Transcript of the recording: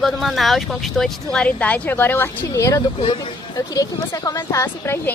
No Manaus, conquistou a titularidade, agora é o artilheiro do clube. Eu queria que você comentasse pra gente.